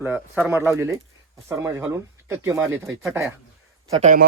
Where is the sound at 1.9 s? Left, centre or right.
Right.